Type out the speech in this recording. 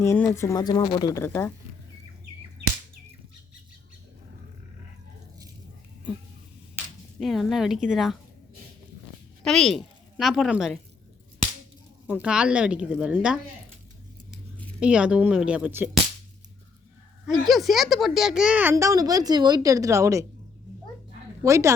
என்ன சும்மா சும்மா போட்டுக்கிட்டு இருக்க? ஏ நல்லா வெடிக்குதுடா. கவி, நான் போடுறேன் பாரு. உன் காலில் வெடிக்குது பாரு. இந்தா. ஐயோ, அது ஊமை வெடியா போச்சு. ஐயோ, சேர்த்து போட்டியாக்க. அந்த ஒன்று போயிடுச்சு. ஒயிட் எடுத்துட்டு வா, ஓடு. ஒயிட்.